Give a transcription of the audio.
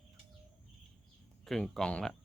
ครึ่งกล่องละ